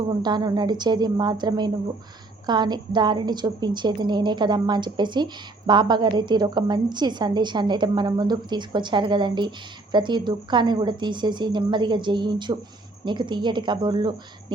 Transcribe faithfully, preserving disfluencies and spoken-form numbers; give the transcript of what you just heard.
ఉంటాను, నడిచేది మాత్రమే నువ్వు, కానీ దారిని చూపించేది నేనే కదమ్మా అని చెప్పేసి బాబాగారు అయితే ఒక మంచి సందేశాన్ని అయితే మన ముందుకు తీసుకొచ్చారు కదండి. ప్రతి దుఃఖాన్ని కూడా తీసేసి నెమ్మదిగా జయించు, నీకు తీయటి కబుర్లు.